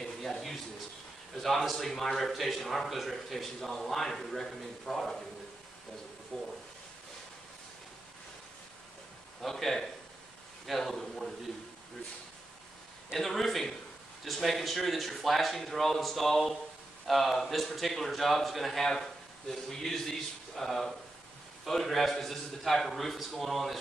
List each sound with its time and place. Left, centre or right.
0.0 s a sound: centre
1.4 s a man's voice: centre
6.3 s speech: centre
9.4 s a man's voice: centre
13.1 s a man's voice: centre